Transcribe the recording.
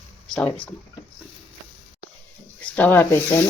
Stove ఆపేసుకుందాం. Stove ఆపేసాను.